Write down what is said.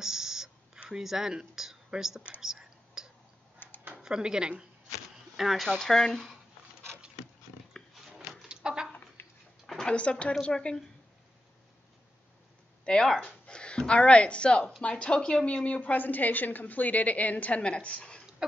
Present. Where's the present? From beginning. And I shall turn. Okay. Are the subtitles working? They are. All right, so my Tokyo Mew Mew presentation completed in 10 minutes.